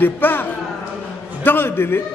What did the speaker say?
Départ dans le délai.